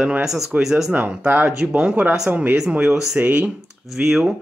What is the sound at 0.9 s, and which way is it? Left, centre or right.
Speech, right.